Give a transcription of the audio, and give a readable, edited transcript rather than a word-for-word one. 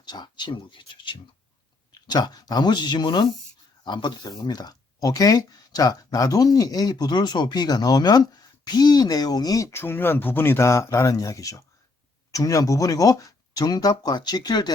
자, 침묵이죠. 침묵. 자, 나머지 지문은 안 봐도 되는 겁니다. 오케이? 자, not only A but also B가 나오면 B 내용이 중요한 부분이다 라는 이야기죠. 중요한 부분이고 정답과 직결된.